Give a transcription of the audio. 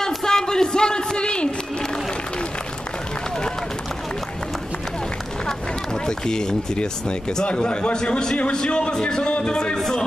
Ансамбль «Зорецвіт». Вот такие интересные костюмы. Так, ваші гучні, гучні оплески, шановне товариство.